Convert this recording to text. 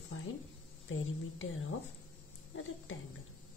Find perimeter of a rectangle.